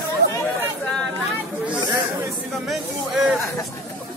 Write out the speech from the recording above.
O ensinamento é.